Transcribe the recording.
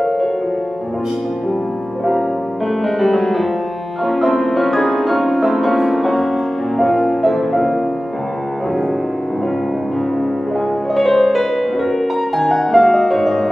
(no speech)